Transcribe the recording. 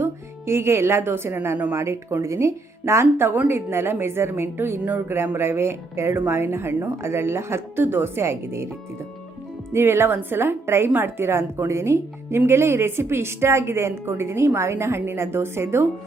ಹೀಗೆ ಎಲ್ಲ ದೋಸೆನ ನಾನು ಮಾಡಿಟ್ಕೊಂಡಿದ್ದೀನಿ. ನಾನು ತಗೊಂಡಿದ್ನಲ್ಲ ಮೆಜರ್ಮೆಂಟು 200 ಗ್ರಾಮ್ ರವೆ, 2 ಮಾವಿನ ಹಣ್ಣು, ಅದರೆಲ್ಲ 10 ದೋಸೆ ಆಗಿದೆ ಈ ರೀತಿದು. ನೀವೆಲ್ಲ ಒಂದ್ಸಲ ಟ್ರೈ ಮಾಡ್ತೀರಾ ಅಂದ್ಕೊಂಡಿದ್ದೀನಿ. ನಿಮಗೆಲ್ಲ ಈ ರೆಸಿಪಿ ಇಷ್ಟ ಆಗಿದೆ ಅಂದ್ಕೊಂಡಿದ್ದೀನಿ ಮಾವಿನ ಹಣ್ಣಿನ ದೋಸೆದು.